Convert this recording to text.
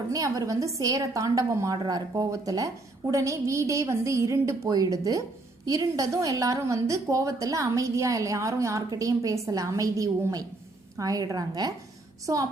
உடனே அவர் வந்து சேர தாண்டவம் ஆடுறாரு கோவத்தில். உடனே வீடே வந்து இருண்டு போயிடுது. இருண்டதும் எல்லாரும் வந்து கோவத்தில் அமைதியாக, யாரும் யார்கிட்டையும் பேசலை, அமைதி ஊமை ஆயிடுறாங்க. ஸோ.